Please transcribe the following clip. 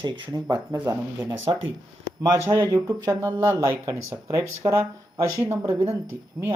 शैक्षणिक बातम्या जाणून घेण्यासाठी माझ्या या यूट्यूब चॅनलला लाईक आणि सबस्क्राईब्स करा, अशी नम्र विनंती मी.